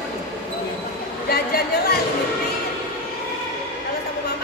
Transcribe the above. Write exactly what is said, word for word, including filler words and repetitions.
Jajannya lah limited. Kalau sama mama.